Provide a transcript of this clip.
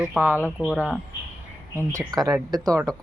పాలకూర, ఎంచక్క రెడ్ తోటకూర.